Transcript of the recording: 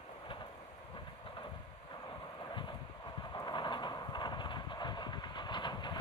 (no speech)